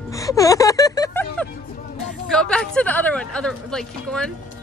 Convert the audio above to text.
Go back to the other one. Keep going.